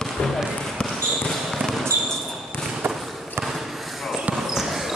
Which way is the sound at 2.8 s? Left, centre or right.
Right.